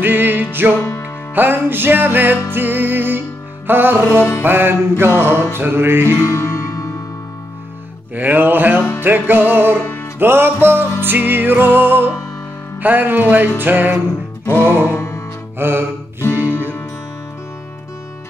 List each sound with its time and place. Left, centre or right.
0.0 s music: right
6.2 s music: left
8.1 s music: right
14.4 s music: left
14.7 s music: left
15.0 s music: left
15.6 s music: right
16.3 s music: left